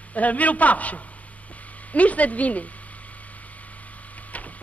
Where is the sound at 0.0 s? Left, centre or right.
Left.